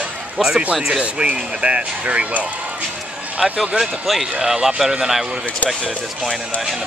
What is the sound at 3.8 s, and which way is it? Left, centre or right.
Speech, centre.